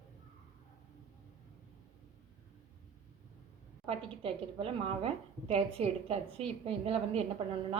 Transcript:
சப்பாத்திக்கு தேய்க்கிறது போல் மாவை தேய்ச்சி எடுத்தாச்சு. இப்போ இதில் வந்து என்ன பண்ணணும்னா,